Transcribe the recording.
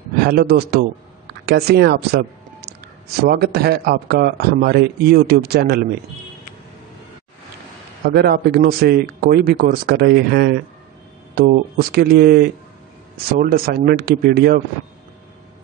Hello दोस्तों, कैसे हैं आप सब। स्वागत है आपका हमारे YouTube channel में। अगर आप इग्नू से कोई भी कोर्स कर रहे हैं तो उसके लिए सोल्ड असाइनमेंट की PDF।